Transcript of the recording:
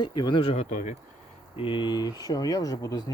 І вони вже готові. І що я вже буду знімати.